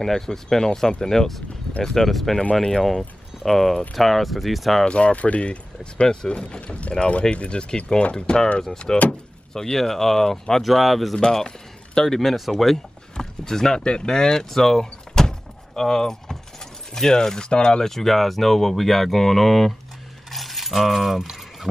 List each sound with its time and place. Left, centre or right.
0.0 s speech: centre
2.0 s speech: centre
3.0 s a sound: centre
3.9 s speech: centre
4.8 s speech: left
8.9 s speech: left
9.5 s speech: centre
11.1 s speech: centre
12.2 s speech: centre
17.8 s speech: centre
20.2 s a sound: centre